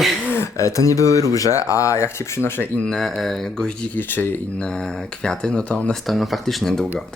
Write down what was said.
To nie były róże, a jak ci przynoszę inne goździki czy inne kwiaty, no to one stoją faktycznie długo.